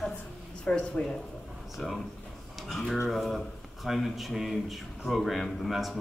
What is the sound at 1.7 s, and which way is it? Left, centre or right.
Speech, centre.